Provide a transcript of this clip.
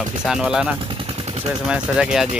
किसान वाला ना, इस वजह से मैंने सोचा कि आज।